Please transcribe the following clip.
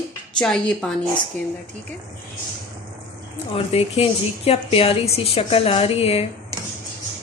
चाहिए पानी इसके अंदर, ठीक है। और देखें जी क्या प्यारी सी शक्ल आ रही है।